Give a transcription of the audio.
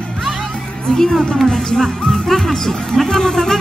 次のお友達は中橋、中本が。